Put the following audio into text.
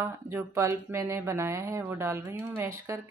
जो पल्प मैंने बनाया है वो डाल रही हूँ मैश करके।